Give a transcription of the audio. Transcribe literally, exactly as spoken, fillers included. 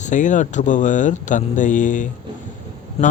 செயலாற்றுபவர் தந்தையே.